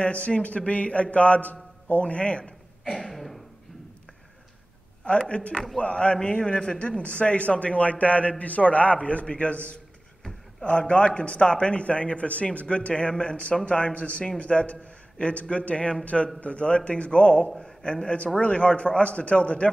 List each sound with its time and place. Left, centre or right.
0.0 s a man's voice: left
2.8 s a sound: centre
5.0 s a man's voice: left
7.0 s a man's voice: left
10.8 s a man's voice: left